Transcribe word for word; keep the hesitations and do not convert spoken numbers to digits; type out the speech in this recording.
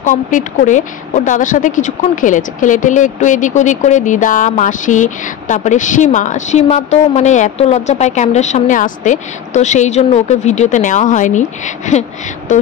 Complete করে ওর দাদার সাথে কিছুক্ষণ খেলেছে, খেলে টেলে একটু এদিক ওদিক করে দিদা, মাসি, তারপরে সীমা, সীমা তো মানে এত লজ্জা পায় ক্যামেরার সামনে আসতে, তো সেই জন্য ওকে ভিডিওতে নেওয়া হয়নি। তো।